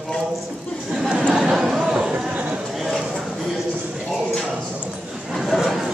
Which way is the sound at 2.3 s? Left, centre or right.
Right.